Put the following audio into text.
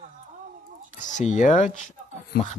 السياج.